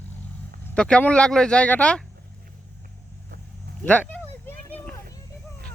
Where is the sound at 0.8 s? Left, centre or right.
Centre.